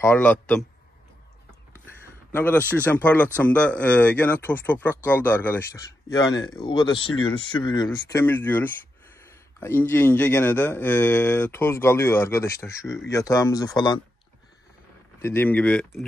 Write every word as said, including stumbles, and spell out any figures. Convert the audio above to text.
Parlattım. Ne kadar silsem parlatsam da e, gene toz toprak kaldı arkadaşlar. Yani o kadar siliyoruz, süpürüyoruz, temizliyoruz. İnce ince gene de e, toz kalıyor arkadaşlar. Şu yatağımızı falan dediğim gibi.